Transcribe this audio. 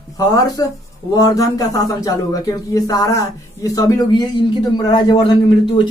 हर्षवर्धन का शासन चालू होगा, क्योंकि ये सभी लोग, ये इनकी तो राज्यवर्धन की मृत्यु हो।